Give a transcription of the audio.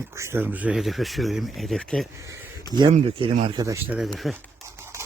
Kuşlarımızı hedefe sürelim. Hedefte yem dökelim arkadaşlar hedefe.